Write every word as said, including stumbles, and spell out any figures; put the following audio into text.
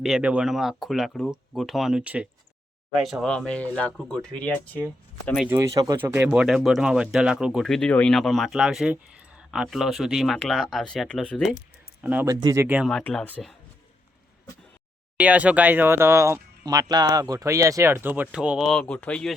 બે બે બોર્ડમાં આખું લાકડું ગોઠવવાનું જ છે. ગાઈસ, હવે અમે લાકડું ગોઠવી રહ્યા છીએ. તમે જોઈ શકો છો કે બોર્ડર બોર્ડમાં બધા લાકડું ગોઠવી દીધું. એના પર માટલા આવશે, આટલો સુધી માટલા આવશે, આટલો સુધી, અને બધી જગ્યાએ માટલા આવશે. રહ્યા છો ગાઈસ, હવે તો માટલા ગોઠવાઈ ગયા છે. અડધો ભઠ્ઠો હવે ગોઠવાઈ ગયો.